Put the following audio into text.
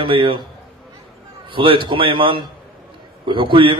Dareemayo fudayd kuma imaan, wuxuu ku yimi.